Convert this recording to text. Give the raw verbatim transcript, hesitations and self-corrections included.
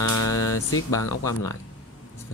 siết ba ốc âm lại.